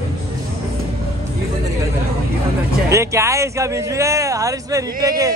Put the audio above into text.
ये क्या है इसका बीच में हर इसमें रीटेक है।